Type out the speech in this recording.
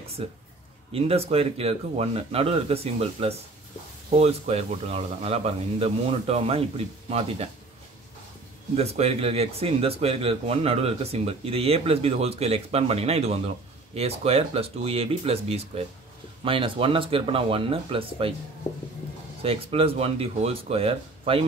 X இந்த square கீழே இருக்க ஒன்று, நடுவில் இருக்க simple plus whole square போட்டுருங்க, அவ்வளோதான். நல்லா பாருங்கள், இந்த மூணு டேர்மை இப்படி மாற்றிட்டேன். இந்த ஸ்கொயர் கீழே இருக்க எக்ஸ், இந்த ஸ்கொயர் கீழே இருக்க ஒன், நடுவில் இருக்க சிம்பிள். இது a plus b whole square expand பண்ணிங்கன்னா இது வந்துடும். A square plus two ab plus b square minus ஒன்னை ஸ்கொயர் பண்ணால் ஒன்று plus five. So x plus one the whole square five.